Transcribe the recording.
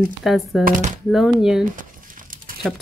Thessalonians chapter.